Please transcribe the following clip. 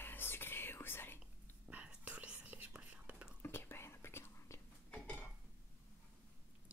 Sucré ou salé? Bah, tous les salés, je préfère d'abord. Ok, bah il n'y en a plus qu'un. Donc.